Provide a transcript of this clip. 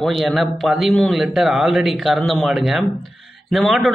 ஏன்னா 13 litre already கறந்த மாடுங்க. இந்த மாட்டோட.